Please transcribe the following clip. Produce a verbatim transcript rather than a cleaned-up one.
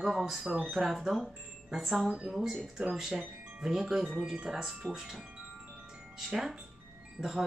Swoją prawdą na całą iluzję, którą się w niego i w ludzi teraz wpuszcza. Świat dochodzi.